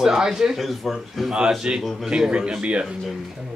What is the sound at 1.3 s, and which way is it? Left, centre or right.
Speech, centre.